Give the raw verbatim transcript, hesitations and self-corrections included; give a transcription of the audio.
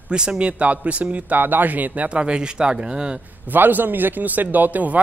Polícia Ambiental, Polícia Militar, da gente, né, através de Instagram. Vários amigos aqui no Seridó, tenho vários.